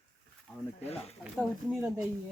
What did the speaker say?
ಅವನು ಕೇಳ. ಉಪ್ಪು ನೀರಂತ.